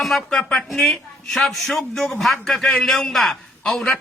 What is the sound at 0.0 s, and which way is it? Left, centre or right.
Speech, centre.